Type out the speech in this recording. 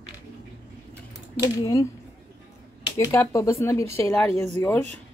Bugün Gökalp babasına bir şeyler yazıyor.